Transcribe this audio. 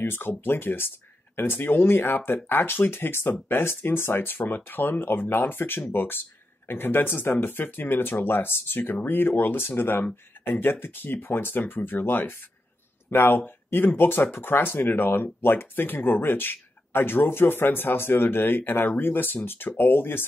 Use called Blinkist, and it's the only app that actually takes the best insights from a ton of nonfiction books and condenses them to 15 minutes or less so you can read or listen to them and get the key points to improve your life. Now, even books I've procrastinated on, like Think and Grow Rich, I drove to a friend's house the other day and I re-listened to all the